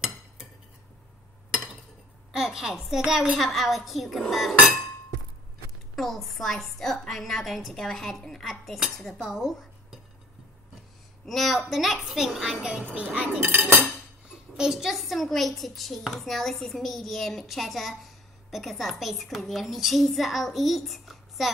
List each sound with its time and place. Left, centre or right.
2.3 s speech: centre
5.9 s speech: centre
11.2 s speech: centre
12.6 s a child's voice: centre
13.5 s cutlery: right
14.6 s speech: centre